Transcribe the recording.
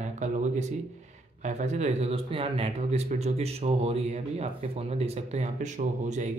कर लोगे किसी वाईफाई से। तो देखो दोस्तों यहाँ नेटवर्क स्पीड जो कि शो हो रही है अभी आपके फ़ोन में, देख सकते हो यहाँ पे शो हो जाएगी।